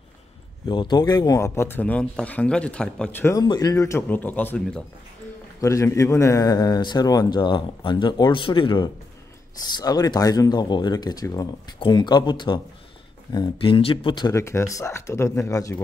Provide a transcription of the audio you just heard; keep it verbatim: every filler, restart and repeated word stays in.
요 도개공 아파트는 딱 한 가지 타입 전부 일률적으로 똑같습니다. 그래서 지금 이번에 새로 앉아 완전 올수리를 싸그리 다 해준다고 이렇게 지금 공가부터 예, 빈집부터 이렇게 싹 뜯어내 가지고.